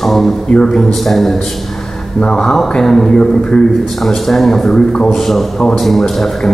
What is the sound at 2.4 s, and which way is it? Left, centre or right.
A man's voice, centre.